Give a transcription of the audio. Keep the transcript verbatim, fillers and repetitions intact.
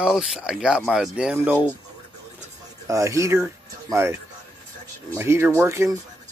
House. I got my damned old uh, heater, my my heater working.